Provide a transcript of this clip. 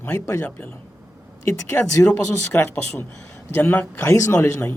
माहीत पाहिजे आपल्याला. इतक्या झिरोपासून, स्क्रॅचपासून, ज्यांना काहीच नॉलेज नाही.